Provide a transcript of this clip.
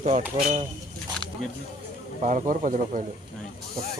తోటకూర, పాలకూర 10 రూపాయలు.